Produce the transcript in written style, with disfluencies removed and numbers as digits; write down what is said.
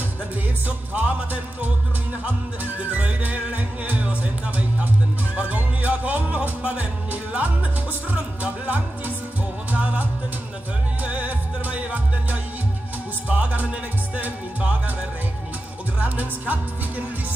Den blev så tam att den åt ur min hand. Det dröjde länge och sen ta mig katten. Var gång jag kom hoppade den i land och strunta blankt i sitt våta vatten. Den följde efter mig vart den jag gick. Hos bagaren växte min bagare räkning och grannens katt fick en.